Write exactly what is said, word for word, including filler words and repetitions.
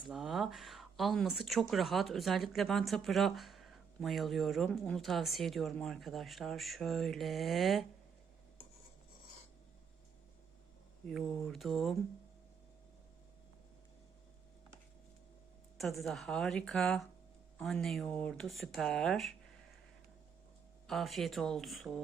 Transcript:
Alması çok rahat. Özellikle ben tapıra mayalıyorum. Onu tavsiye ediyorum arkadaşlar. Şöyle yoğurdum. Tadı da harika. Anne yoğurdu süper. Afiyet olsun.